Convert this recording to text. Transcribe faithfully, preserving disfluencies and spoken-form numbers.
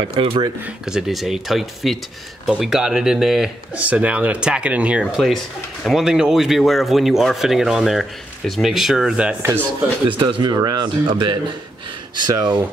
Over it because it is a tight fit, but we got it in there. So now I'm gonna tack it in here in place. And one thing to always be aware of when you are fitting it on there is make sure that, because this does move around a bit, so.